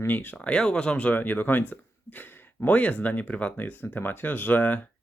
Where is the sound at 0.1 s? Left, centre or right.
Left.